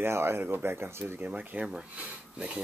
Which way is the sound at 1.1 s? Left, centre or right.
Right.